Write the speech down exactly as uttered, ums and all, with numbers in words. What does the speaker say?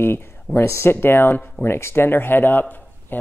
We're gonna sit down, we're gonna extend our head up, and